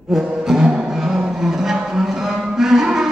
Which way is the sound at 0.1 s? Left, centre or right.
Centre.